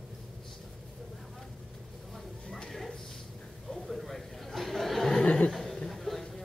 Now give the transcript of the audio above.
I'm like, my head's open right now. They're like, yeah.